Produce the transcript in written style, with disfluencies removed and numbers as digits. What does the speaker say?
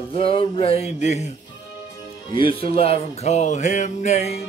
The reindeer used to laugh and call him names.